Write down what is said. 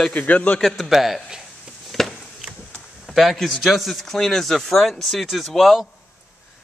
Take a good look at the back. Back is just as clean as the front seats as well.